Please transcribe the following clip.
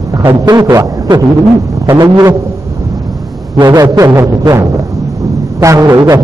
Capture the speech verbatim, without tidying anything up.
很清楚啊，这是一个义，什么义呢？有个见证是这样的：当有一个。